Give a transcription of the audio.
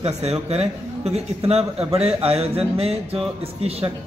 का सहयोग करें, क्योंकि इतना बड़े आयोजन में जो इसकी शक्ति।